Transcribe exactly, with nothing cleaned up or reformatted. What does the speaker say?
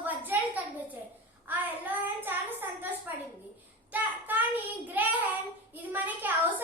వజ్రాలు కనిపించాయి. ఆ ఎల్లో హెన్ చాలా సంతోషపడింది. త- కానీ గ్రే హెన్ ఇది మనకి అవసరం.